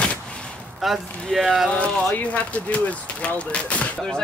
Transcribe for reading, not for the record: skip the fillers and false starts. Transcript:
That's, yeah. Oh, all you have to do is weld it. There's